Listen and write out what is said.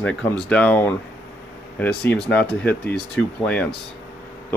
And it comes down and it seems not to hit these two plants.